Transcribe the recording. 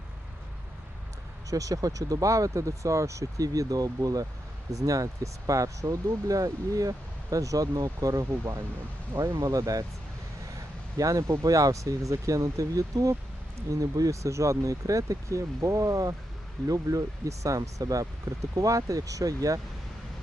Що ще хочу додати до цього, що ті відео були зняті з першого дубля і без жодного коригування. Ой, молодець. Я не побоявся їх закинути в YouTube і не боюся жодної критики, бо люблю і сам себе покритикувати, якщо є.